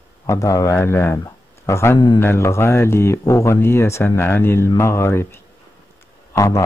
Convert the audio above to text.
أضع علامة. غنى الغالي أغنية عن المغرب. أضع.